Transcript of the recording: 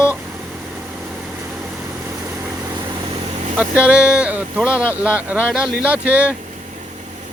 અત્યારે થોડા રાયડા લીલા છે.